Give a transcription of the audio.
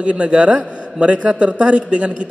Negara, mereka tertarik dengan kita.